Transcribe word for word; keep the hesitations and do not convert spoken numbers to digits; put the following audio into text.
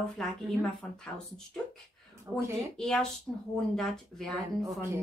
Auflage Mhm. immer von tausend Stück. Und Okay. die ersten hundert werden Okay. von